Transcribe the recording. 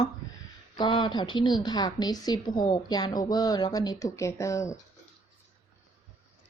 ก็แถวที่1ถัก knit 16 yarn over แล้วก็ knit together.